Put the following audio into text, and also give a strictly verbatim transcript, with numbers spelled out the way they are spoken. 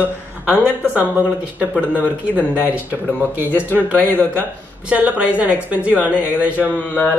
അങ്ങനത്തെ സംഭവങ്ങളൊക്കെ ഇഷ്ടപ്പെടുന്നവർക്ക് ഇതെന്തായാലും ഇഷ്ടപ്പെടും. ഓക്കെ, ജസ്റ്റ് ഒന്ന് ട്രൈ ചെയ്ത് നോക്കാം. പക്ഷെ നല്ല പ്രൈസാണ്, എക്സ്പെൻസീവ് ആണ്. ഏകദേശം നാല്.